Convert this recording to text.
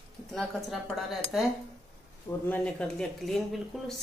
कितना कचरा पड़ा रहता है। और मैंने कर लिया क्लीन बिल्कुल।